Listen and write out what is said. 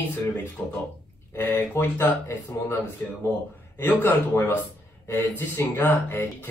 するべきこと、こういった質問なんですけれども、よくあると思います。自身が